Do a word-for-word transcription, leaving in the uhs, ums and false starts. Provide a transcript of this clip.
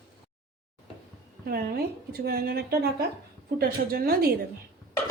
এবার আমি কিছুক্ষণের জন্য একটা ঢাকা ফুটে আসার জন্য দিয়ে দেবো।